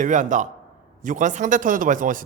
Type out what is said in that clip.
제외한다. 이 효과는 상대 턴에도 발동할 수.